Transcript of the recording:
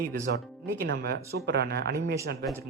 Wizard. இன்னைக்கு நம்ம சூப்பரான அனிமேஷன் அட்வென்ச்சர்.